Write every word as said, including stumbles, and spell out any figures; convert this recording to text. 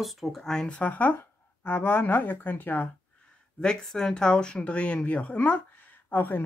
Ausdruck einfacher, aber ne, ihr könnt ja wechseln, tauschen, drehen, wie auch immer. Auch in